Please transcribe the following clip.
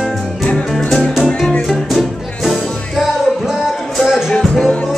Got a black magic woman.